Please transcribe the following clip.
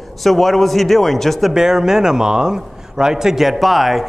So what was he doing? Just the bare minimum, right, to get by.